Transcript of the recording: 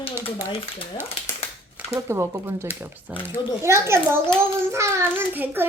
건 더 맛있어요? 그렇게 먹어본 적이 없어요. 저도 이렇게 먹어본 사람은 댓글.